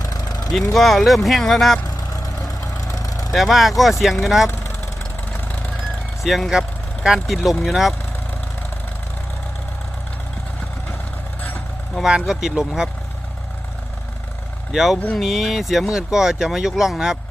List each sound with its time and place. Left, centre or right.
0.0 s vehicle: left
0.7 s speech: centre
2.8 s vehicle: left
3.3 s speech: centre
6.2 s speech: centre
12.3 s speech: centre
14.7 s speech: centre